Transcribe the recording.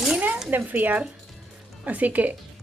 Termine de enfriar. Así que